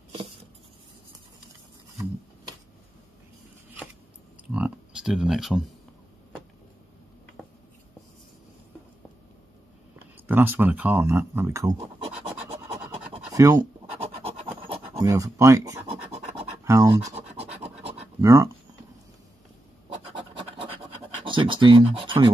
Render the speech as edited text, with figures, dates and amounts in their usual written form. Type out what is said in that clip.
Right, let's do the next one. Be nice to win a car on that, that'd be cool. Fuel. We have bike, pound, mirror, 16, 21.